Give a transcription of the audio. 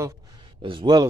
As well as.